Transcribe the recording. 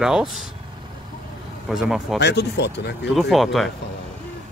Graus. Vou fazer uma foto aqui. Aí é tudo foto, né? Tudo foto, é.